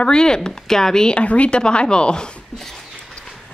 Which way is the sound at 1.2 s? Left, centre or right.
Left.